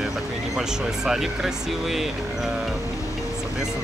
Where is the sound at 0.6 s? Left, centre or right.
Centre.